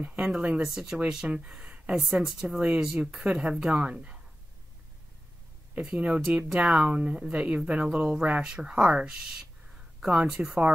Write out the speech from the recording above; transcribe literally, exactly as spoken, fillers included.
Handling the situation as sensitively as you could have done. If you know deep down that you've been a little rash or harsh, gone too far.